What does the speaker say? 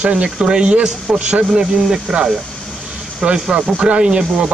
Które jest potrzebne w innych krajach. Proszę Państwa, w Ukrainie było